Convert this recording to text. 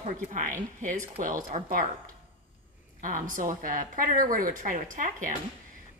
Porcupine, his quills are barbed. So if a predator were to try to attack him,